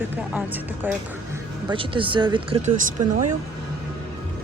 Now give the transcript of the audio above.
Таке, а це така, як бачите, з відкритою спиною.